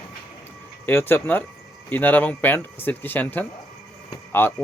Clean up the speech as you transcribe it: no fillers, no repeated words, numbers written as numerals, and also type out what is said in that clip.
এই হচ্ছে আপনার ইনার এবং প্যান্ট সিল্কি শ্যান্টেন। আর।